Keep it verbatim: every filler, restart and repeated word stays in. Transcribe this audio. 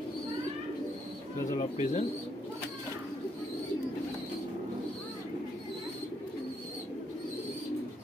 There's a lot of pigeon.